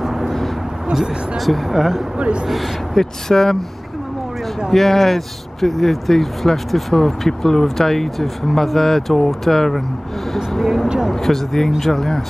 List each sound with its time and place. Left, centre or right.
0.0 s vehicle: centre
0.9 s speech: centre
1.4 s speech: centre
2.1 s speech: right
2.4 s speech: centre
3.0 s speech: centre
4.6 s speech: centre